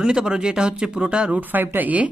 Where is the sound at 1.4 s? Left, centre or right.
Right.